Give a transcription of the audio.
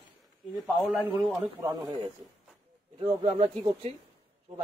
এই যে পাওয়ার লাইনগুলো অনেক পুরানো হয়ে গেছে, এটার উপরে আমরা কি করছি?